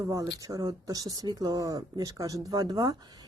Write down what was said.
Вчора, то що світло, я ж кажу, 2-2.